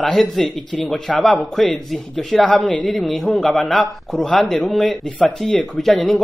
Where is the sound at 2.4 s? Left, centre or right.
Left.